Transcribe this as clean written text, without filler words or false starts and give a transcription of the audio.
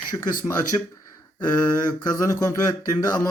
Şu kısmı açıp kazanı kontrol ettiğimde.